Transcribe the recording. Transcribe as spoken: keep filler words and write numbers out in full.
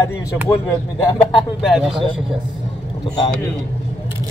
بعدی می‌شه، قول بهت می‌دم. بعدی بالاخره شکست. تو قوی.